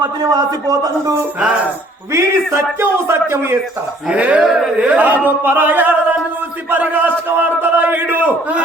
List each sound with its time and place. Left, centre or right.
0.7 s a man's voice: right
2.1 s a man's voice: right
2.8 s speech: right
4.1 s speech: right
4.4 s speech: centre
4.9 s speech: right